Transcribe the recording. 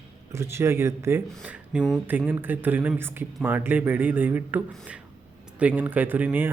ರುಚಿಯಾಗಿರುತ್ತೆ. ನೀವು ತೆಂಗಿನಕಾಯಿ ತುರಿನ ಸ್ಕಿಪ್ ಮಾಡಲೇಬೇಡಿ, ದಯವಿಟ್ಟು ತೆಂಗಿನಕಾಯಿ ತುರಿನೇ.